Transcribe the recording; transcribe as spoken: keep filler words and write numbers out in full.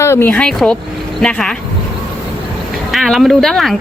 อร์มีให้ครบนะคะ อ่าเรามาดูด้านหลัง